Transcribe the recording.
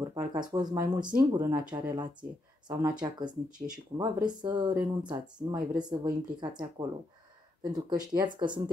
Parcă ați fost mai mult singur în acea relație sau în acea căsnicie și cumva vreți să renunțați, nu mai vreți să vă implicați acolo. Pentru că știați că sunteți